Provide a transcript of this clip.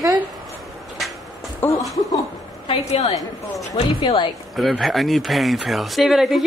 David? Oh. How you feeling? What do you feel like? I need pain pills. David, I think